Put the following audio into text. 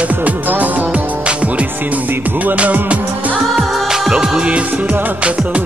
మురిసింది భువనం ప్రభు యేసు రాకతో.